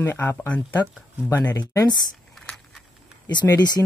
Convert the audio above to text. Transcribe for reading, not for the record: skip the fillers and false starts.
में आप अंत तक बने रहिए। फ्रेंड्स, इस मेडिसिन।